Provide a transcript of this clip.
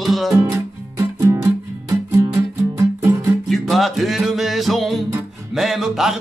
Du pâté de maison, même par